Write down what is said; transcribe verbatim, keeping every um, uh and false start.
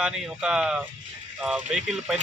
కానీ ఒక వెహికల్.